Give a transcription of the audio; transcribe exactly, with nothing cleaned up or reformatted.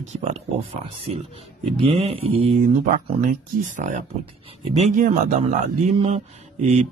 Ki pa twò fasil. Ebyen, e nou pa konnen ki sa y ap pote. Ebyen, gen Madame Lalime e.